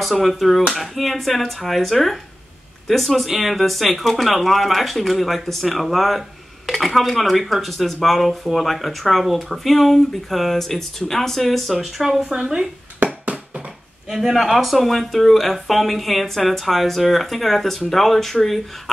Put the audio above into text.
Also went through a hand sanitizer. This was in the scent Coconut Lime. I actually really like the scent a lot. I'm probably going to repurchase this bottle for like a travel perfume because it's 2 ounces, so it's travel friendly. And then I also went through a foaming hand sanitizer. I think I got this from Dollar Tree.